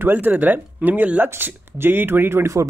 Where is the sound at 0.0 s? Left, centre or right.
Right.